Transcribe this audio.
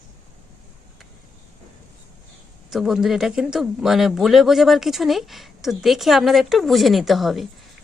তো বন্ধুরা, এটা কিন্তু মানে বলে বোঝাবার কিছু নেই, তো দেখে আপনাদের একটু বুঝে নিতে হবে।